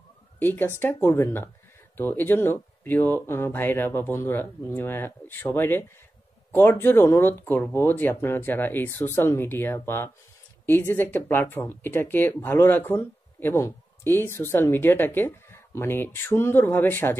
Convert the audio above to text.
এই কাজটা করবেন না। তো এজন্য প্রিয় ভাইরা বা বন্ধুরা, সবাইরে করজোড়ে অনুরোধ করব যে আপনারা যারা এই সোশ্যাল মিডিয়া বা এই যে একটা প্ল্যাটফর্ম, এটাকে ভালো রাখুন এবং এই সোশ্যাল মিডিয়াটাকে মানে সুন্দরভাবে সাজিয়ে।